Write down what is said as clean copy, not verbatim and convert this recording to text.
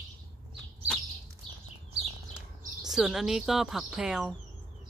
ส่วนอันนี้ก็ผักแพรว